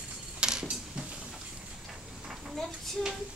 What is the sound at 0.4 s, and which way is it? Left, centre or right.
Mechanisms, centre.